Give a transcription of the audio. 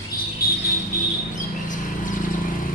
(no speech)